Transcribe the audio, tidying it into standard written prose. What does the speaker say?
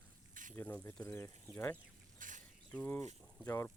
যেন ভেতরে যায়। একটু যাওয়ার।